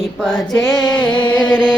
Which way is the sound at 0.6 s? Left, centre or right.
Left.